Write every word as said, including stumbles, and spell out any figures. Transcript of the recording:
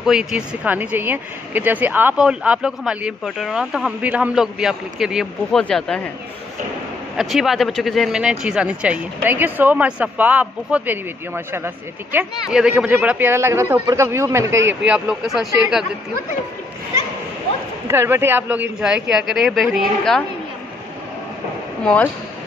को ये चीज़ सिखानी चाहिए कि जैसे आप और आप लोग हमारे लिए इम्पोर्टेंट हो ना, तो हम भी हम लोग भी आपके लिए बहुत ज़्यादा हैं। अच्छी बात है, बच्चों के जहन में ना ये चीज़ आनी चाहिए। Thank you so much सफ़ा, आप बहुत प्यारी बेटी हो माशाल्लाह से। ठीक है, ये देखिए मुझे बड़ा प्यारा लग रहा था ऊपर का व्यू, मैंने कहा ये भी आप लोग के साथ शेयर कर देती हूँ। घर बैठे आप लोग इंजॉय किया करें बहरीन का मॉल।